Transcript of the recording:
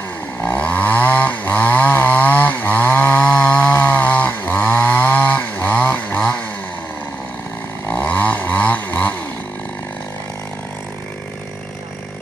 (no speech)